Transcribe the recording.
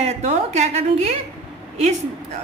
तो क्या करूँगी, इस।